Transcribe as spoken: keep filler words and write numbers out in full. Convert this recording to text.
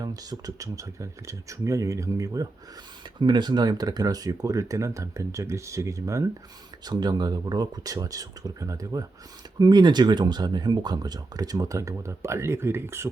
지속적 정착이 결정의 중요한 요인이 흥미고요. 흥미는 성장에 따라 변할 수 있고 어릴 때는 단편적, 일시적이지만 성장과 더불어 구체화, 지속적으로 변화되고요. 흥미 있는 직업에 종사하면 행복한 거죠. 그렇지 못한 경우보다 빨리 그 일에 익숙.